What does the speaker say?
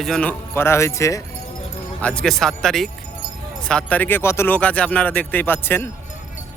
আয়োজন করা হয়েছে। আজকে 7 তারিখ, 7 তারিখে কত লোক আছে আপনারা দেখতেই পাচ্ছেন।